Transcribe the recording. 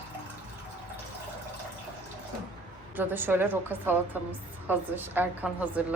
Burada da şöyle roka salatamız hazır. Erkan hazırladı.